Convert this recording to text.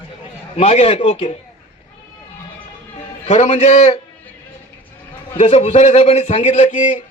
मागे आहेत, ओके. खरं म्हणजे जसं भुसारे साहेबांनी सांगितलं की.